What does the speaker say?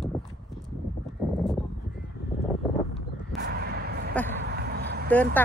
ไป เดินตา